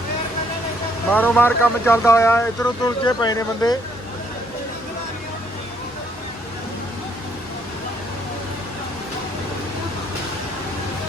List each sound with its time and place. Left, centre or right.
1.1 s speech: centre